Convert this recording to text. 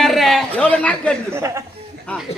எவ்வளவு நேரம் கேட்டு.